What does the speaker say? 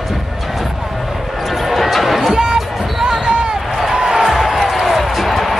Yes, Robert!